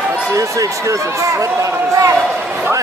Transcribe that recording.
Let's use the excuse it slipped out of his hand.